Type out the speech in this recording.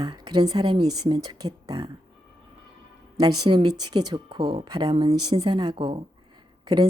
그런 사람이 있으면 좋겠다. 날씨는 미치게 좋고 바람은 신선하고 그런.